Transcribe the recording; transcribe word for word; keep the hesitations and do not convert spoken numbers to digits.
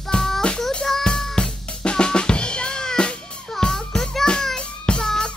Sparkle on, sparkle on, sparkle on, sparkle.